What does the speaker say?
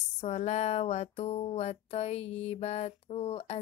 Sholawatu wa thayyibatu.